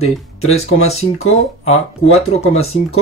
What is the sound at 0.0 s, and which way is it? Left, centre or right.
Speech, left.